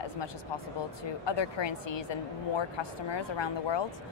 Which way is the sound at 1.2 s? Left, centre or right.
Left.